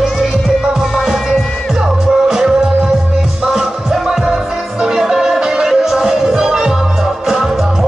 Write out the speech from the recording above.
Street in my magazine. Don't work here and I speak smart. And my nonsense, so you better give it a try. So I walked up,